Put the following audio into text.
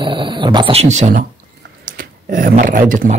14 سنة، مر عدة.